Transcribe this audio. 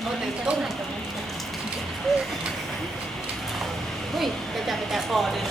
Ui, kejap, kejap.